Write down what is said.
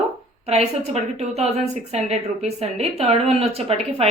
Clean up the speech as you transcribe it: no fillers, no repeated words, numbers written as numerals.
Price వచ్చేప్పటికి ₹2600 అండి. Third one వచ్చేప్పటికి 5.